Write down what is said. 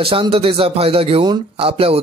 अशांततेचा फायदा घेऊन आपल्या.